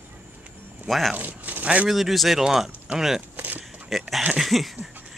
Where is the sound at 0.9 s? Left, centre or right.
Centre.